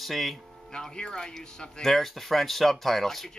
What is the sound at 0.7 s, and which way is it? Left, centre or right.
Speech, centre.